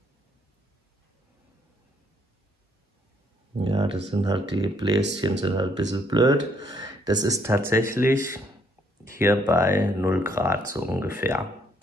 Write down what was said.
Ja, das sind halt die Bläschen, sind halt ein bisschen blöd. Das ist tatsächlich hier bei 0 Grad so ungefähr.